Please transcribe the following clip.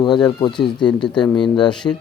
2025 দিনটিতে মীন রাশির।